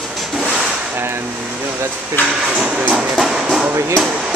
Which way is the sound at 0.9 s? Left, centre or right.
Right.